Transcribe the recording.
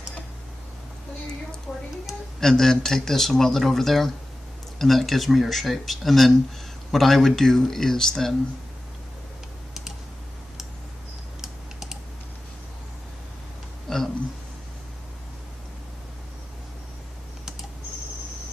Are you recording again? And then take this and weld it over there, and that gives me your shapes. And then what I would do is then